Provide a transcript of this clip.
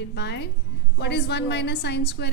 By what is 1 minus sine square?